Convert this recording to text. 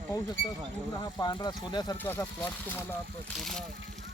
पाहू शकता, पूर्ण हा पांढरा सोन्यासारखा असा प्लॉट तुम्हाला पूर्ण.